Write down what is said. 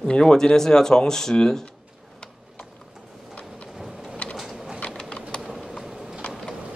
你如果今天是要从10。